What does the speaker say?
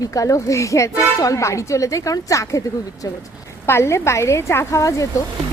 বিকালও হয়ে গেছে, চল বাড়ি চলে যাই, কারণ চা খেতে খুব ইচ্ছে করছে। পারলে বাইরে চা খাওয়া যেত।